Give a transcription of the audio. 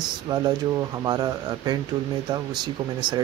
वाला जो हमारा पेन टूल में था उसी को मैंने सेलेक्ट।